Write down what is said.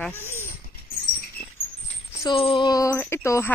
So, ito.